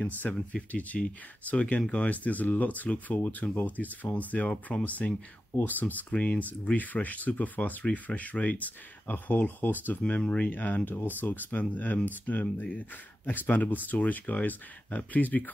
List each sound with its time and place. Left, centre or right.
0.3 s speech: left